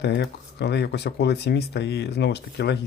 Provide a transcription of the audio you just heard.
Але якось околиці міста і знову ж таки логістика.